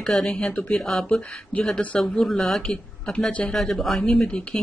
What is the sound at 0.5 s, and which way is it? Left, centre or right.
Speech, left.